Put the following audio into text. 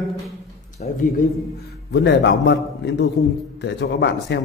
Đấy, vì cái vấn đề bảo mật nên tôi không thể cho các bạn xem.